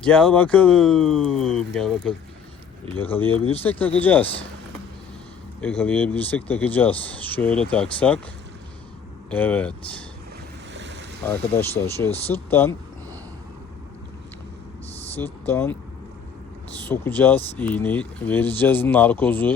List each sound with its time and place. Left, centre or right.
0.0 s speech: centre
3.2 s speech: centre
3.6 s speech: centre
5.5 s speech: centre
9.3 s speech: centre
10.8 s boat: right
11.3 s speech: centre
15.1 s speech: centre